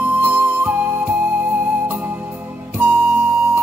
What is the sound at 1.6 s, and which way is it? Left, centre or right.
Music, right.